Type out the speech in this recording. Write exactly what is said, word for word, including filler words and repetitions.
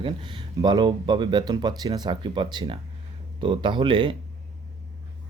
ভালোভাবে বেতন পাচ্ছি না, চাকরি পাচ্ছি না, তো তাহলে।